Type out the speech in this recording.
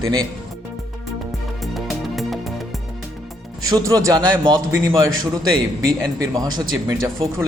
তিনি। সূত্র জানায়, মত বিনিময়ের শুরুতেই বিএনপির মহাসচিব মির্জা ফখরুল।